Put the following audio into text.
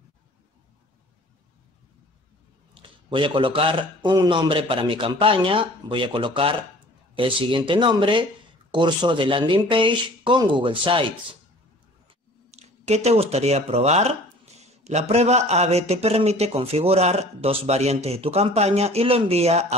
Voy a colocar un nombre para mi campaña. Voy a colocar el siguiente nombre, curso de landing page con Google Sites. ¿Qué te gustaría probar? La prueba AB te permite configurar dos variantes de tu campaña y lo envía a